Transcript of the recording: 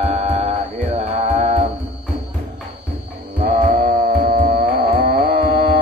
Ilham.